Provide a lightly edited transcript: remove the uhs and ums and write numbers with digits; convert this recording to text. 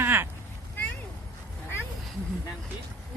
าก นั่งสิ